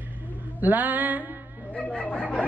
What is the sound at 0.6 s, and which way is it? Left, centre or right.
Speech, right.